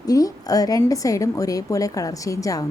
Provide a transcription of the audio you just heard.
ഇനി രണ്ട് സൈഡും ഒരേപോലെ കളർ ചേഞ്ച് ആവുന്ന.